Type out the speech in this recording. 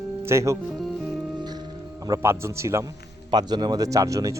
যাই হোক, আমরা পাঁচজন ছিলাম, পাঁচজনের মধ্যে চারজনই।